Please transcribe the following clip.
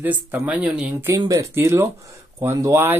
De este tamaño ni en qué invertirlo cuando hay.